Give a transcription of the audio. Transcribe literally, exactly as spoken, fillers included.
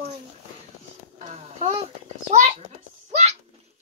Huh? What? What?